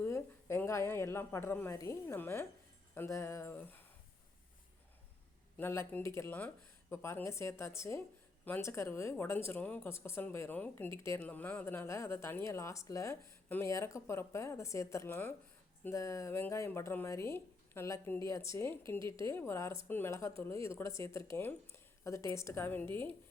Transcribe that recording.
வெங்காயம் எல்லாம் படுற மாதிரி நம்ம அந்த நல்லா கிண்டிக்கிடலாம். இப்போ பாருங்கள், சேர்த்தாச்சு. மஞ்சக்கருவு உடஞ்சிரும், கொச கொசன்னு போயிடும் கிண்டிக்கிட்டே இருந்தோம்னா. அதனால் அதை தனியாக லாஸ்ட்டில் நம்ம இறக்க போகிறப்ப அதை சேர்த்துடலாம். இந்த வெங்காயம் படுற மாதிரி நல்லா கிண்டியாச்சு. கிண்டிட்டு ஒரு அரை ஸ்பூன் மிளகாத்தூள் இது கூட சேர்த்துருக்கேன், அது டேஸ்ட்டுக்காக வேண்டி.